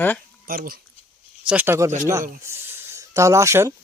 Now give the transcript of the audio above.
হ্যাঁ, পারবো। চেষ্টা করবেন না? তাহলে আসেন।